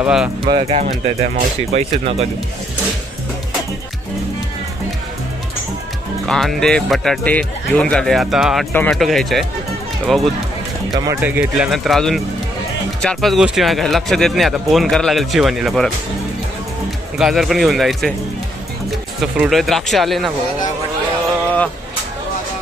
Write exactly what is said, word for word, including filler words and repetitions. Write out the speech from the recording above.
बघा बघा काय म्हणताय त्या मावशी, पैसेच नका देऊ. कांदे बटाटे घेऊन झाले, आता टोमॅटो घ्यायचे आहे. तर बघू टोमॅटो घेतल्यानंतर अजून चार पाच गोष्टी माझ्या लक्षात येत नाही, आता फोन करायला लागेल शिवानीला परत. गाजर पण घेऊन जायचे. फ्रूट आहे, द्राक्ष आले ना भाऊ.